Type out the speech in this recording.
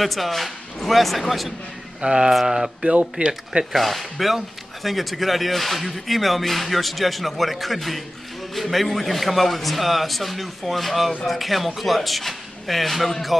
Who asked that question? Bill Pitcock. Bill, I think it's a good idea for you to email me your suggestion of what it could be. Maybe we can come up with some new form of the camel clutch, and maybe we can call